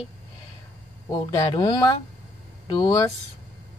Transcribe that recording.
Vou dar uma, duas,